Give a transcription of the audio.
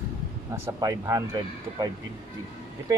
Nasa 500 to 550. Depende.